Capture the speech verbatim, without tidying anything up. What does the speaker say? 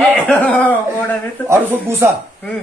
और उसको गुस्सा।